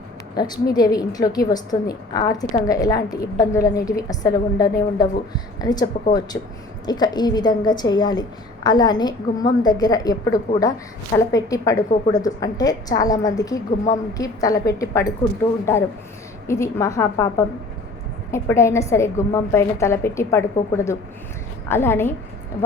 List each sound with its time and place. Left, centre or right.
0.3 s a woman's voice: centre
16.5 s a woman's voice: centre